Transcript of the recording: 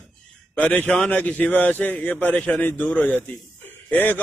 परेशान है किसी वजह से, ये परेशानी दूर हो जाती। एक।